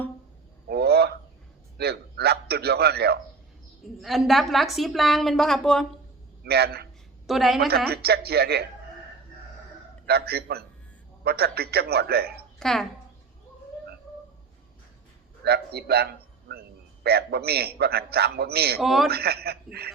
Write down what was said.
โอ้ เลขหลักตัวเดียวเท่านั้นแหล้ว อันดับหลัก 10 ล่างแม่นบ่ค่ะปู่ แม่น ตัวใดนะคะ บ่ทันผิดจักเทื่อเด้ หลัก 10 มันบ่ทันผิดจักงวดเลย ค่ะ หลัก 10 ล่างมัน 8 บ่มี ว่าหั่น 3 บ่มี โอ้